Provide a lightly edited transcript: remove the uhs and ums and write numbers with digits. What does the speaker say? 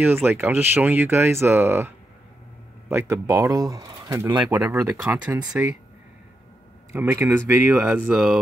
Is like I'm just showing you guys like the bottle and then like whatever the contents say. I'm making this video as of